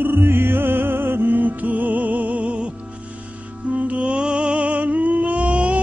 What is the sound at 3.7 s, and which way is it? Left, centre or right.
Music, right.